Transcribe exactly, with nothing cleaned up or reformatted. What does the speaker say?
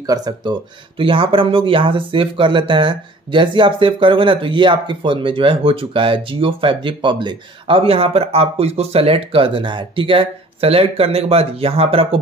कर सकते हो। तो यहाँ पर हम लोग यहाँ से सेव कर लेते हैं। जैसे ही आप सेव करोगे ना तो ये आपके फ़ोन में जो है हो चुका है जियो five G public. अब यहाँ पर आपको इसको सेलेक्ट कर देना है, ठीक है। सेलेक्ट करने के बाद यहाँ पर आपको।